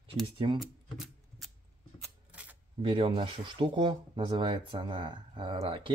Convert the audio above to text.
Чистим. Берем нашу штуку, называется она раки.